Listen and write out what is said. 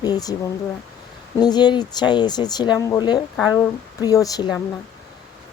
পেয়েছি বন্ধুরা। নিজের ইচ্ছায় এসেছিলাম বলে কারোর প্রিয় ছিলাম না।